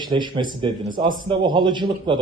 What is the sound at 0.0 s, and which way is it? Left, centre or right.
Speech, centre.